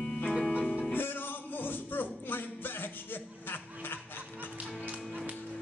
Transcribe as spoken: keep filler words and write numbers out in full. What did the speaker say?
It almost broke my back.